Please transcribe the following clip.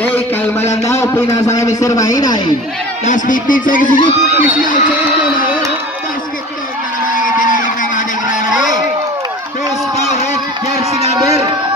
Hey, kalma lang daw. Pinasa kay Mr. Mahinay. Last 15 seconds to shoot. Christian Chendo. Basket count na naman ang itinawag ng ating referee. First foul, ref, jersey number.